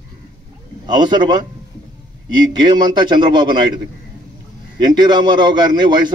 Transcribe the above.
అవసరమా? ఈ గేమ్ అంతా చంద్రబాబు నాయుడుది. ఎన్టీ రామారావు గారిని వైస్